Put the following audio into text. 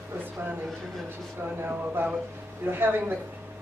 Responding to her, she's gone now, about, you know, having the